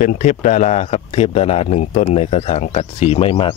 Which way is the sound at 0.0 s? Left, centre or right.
Left.